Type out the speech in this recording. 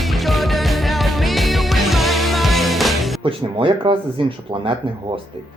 Jordan, help me with my mind. Почнемо якраз з іншопланетних гостей.